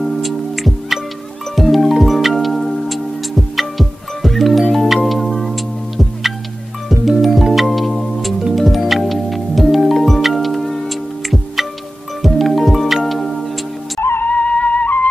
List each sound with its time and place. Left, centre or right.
0.0 s music: centre
14.2 s music: left